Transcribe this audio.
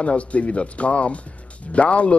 Channelstv.com. Download.